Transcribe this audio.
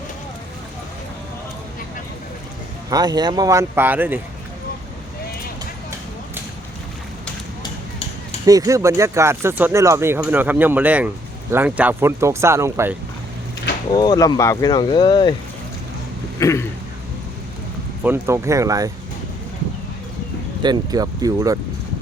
หาแหมาหว่านปลาด้วยนี่ นี่คือบรรยากาศสดๆ ในรอบนี้ครับพี่น้องครับ ยามมื้อแลง หลังจากฝนตกซาลงไป โอ้ ลำบากพี่น้องเอ้ย ฝนตกแฮงหลาย เต็นท์เกือบปลิวรถ